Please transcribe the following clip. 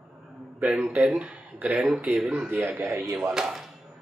Benton grand Kevin दिया गया है ये वाला।